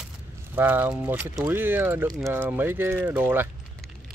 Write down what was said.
Và một cái túi đựng mấy cái đồ này.